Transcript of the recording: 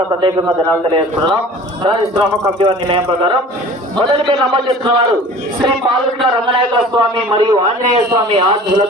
ప్రత్యేకంగా ధన్యవాదాలు తెలియజేస్తున్నాం. ప్రార్థిస్తున్నాము. కమిటీ వారి నిర్ణయం ప్రకారం మొదటి పేరు నమోదు చేస్తున్న వారు శ్రీ పాలుట్ల రంగనాయకుల స్వామి మరియు ఆంజనేయ స్వామి ఆశీస్సులతో.